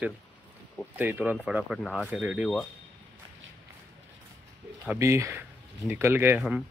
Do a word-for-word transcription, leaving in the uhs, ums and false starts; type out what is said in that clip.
फिर उठते ही तुरंत फटाफट नहा के रेडी हुआ। अभी निकल गए हम।